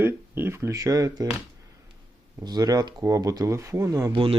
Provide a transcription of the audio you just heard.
І включаєте зарядку або телефону, або.